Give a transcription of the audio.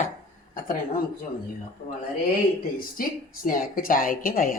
അത്രയാണ് നമുക്ക് ചുമതലയുള്ളൂ. അപ്പോൾ വളരെ ടേസ്റ്റി സ്നാക്ക് ചായക്ക് തയ്യാർ.